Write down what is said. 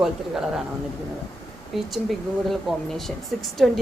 പോലത്തെ ഒരു കളറാണ് വന്നിരിക്കുന്നത്. പീച്ചും പിങ്കും കൂടെയുള്ള കോമ്പിനേഷൻ. 620.